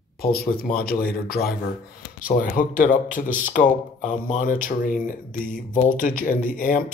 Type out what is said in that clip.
Pulsewidth modulator driver. So I hooked it up to the scope, monitoring the voltage and the amp.